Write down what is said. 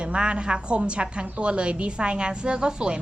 มากนะคะ คมชัดทั้งตัวเลย ดีไซน์งานเสื้อก็สวย